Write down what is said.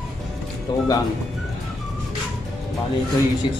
Tugang. Bali ito yung seats.